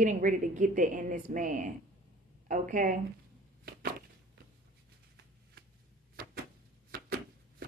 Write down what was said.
Getting ready to get that in this man. Okay?